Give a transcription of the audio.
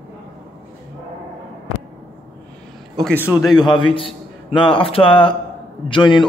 Okay, so there you have it. Now after joining